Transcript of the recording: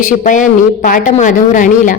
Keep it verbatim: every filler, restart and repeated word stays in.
शिपायांनी पाटमाधव राणीला.